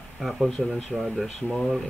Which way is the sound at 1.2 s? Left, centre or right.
Centre.